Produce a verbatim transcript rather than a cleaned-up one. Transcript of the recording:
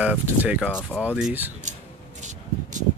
Have to take off all these.